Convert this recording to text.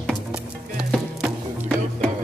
כן.